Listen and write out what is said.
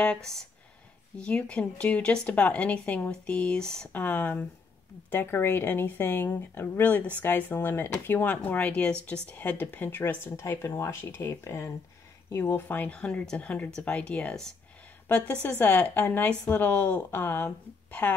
You can do just about anything with these, decorate anything. Really, the sky's the limit. If you want more ideas, just head to Pinterest and type in washi tape and you will find hundreds and hundreds of ideas. But this is a nice little pack.